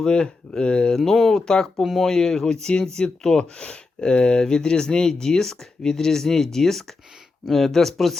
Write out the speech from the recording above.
Ну, так, по моїй оцінці, то відрізний диск десь.